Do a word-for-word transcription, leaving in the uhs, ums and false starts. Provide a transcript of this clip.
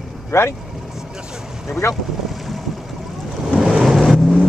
Ready? Yes, sir. Here we go.